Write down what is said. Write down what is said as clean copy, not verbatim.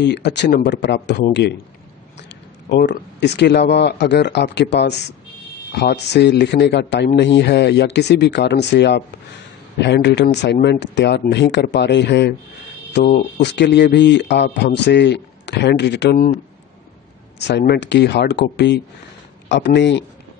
अच्छे नंबर प्राप्त होंगे। और इसके अलावा अगर आपके पास हाथ से लिखने का टाइम नहीं है या किसी भी कारण से आप hand written assignment तैयार नहीं कर पा रहे हैं, तो उसके लिए भी आप हमसे hand written assignment की हार्ड कॉपी अपने।